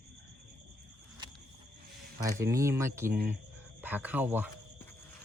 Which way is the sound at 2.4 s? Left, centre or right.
Centre.